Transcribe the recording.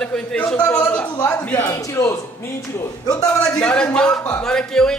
Que eu entrei, eu tava lá do outro lado, viado. Mentiroso, mentiroso. Eu tava na direita do mapa. Na hora que eu